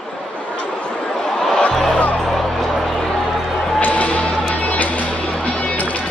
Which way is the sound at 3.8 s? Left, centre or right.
Left.